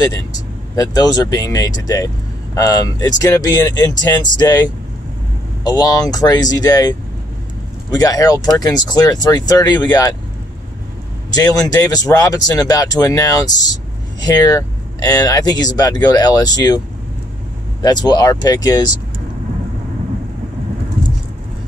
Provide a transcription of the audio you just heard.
Evident that those are being made today. It's going to be an intense day, a long, crazy day. We got Harold Perkins clear at 3:30. We got Jalen Davis Robinson about to announce here, and I think he's about to go to LSU. That's what our pick is.